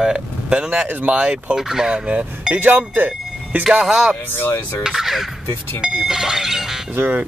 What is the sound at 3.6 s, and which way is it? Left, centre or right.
Speech, centre.